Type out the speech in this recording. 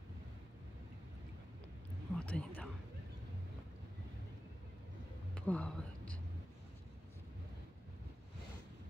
Вот они там плавают.